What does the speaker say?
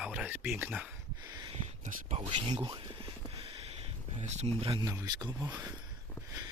Aura jest piękna. Nasypało śniegu. Ja jestem ubrany na wojskowo.